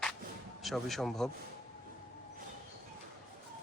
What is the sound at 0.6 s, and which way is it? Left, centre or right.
Speech, centre.